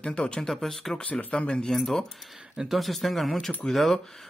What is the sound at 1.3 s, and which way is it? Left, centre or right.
Speech, left.